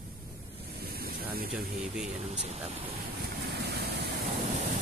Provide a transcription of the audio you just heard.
Sa medium heavy, yan ang setup ko.